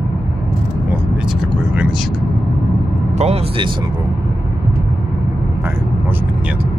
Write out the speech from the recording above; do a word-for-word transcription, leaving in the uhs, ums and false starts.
О, видите, какой рыночек. По-моему, здесь он был. А, может быть, нет.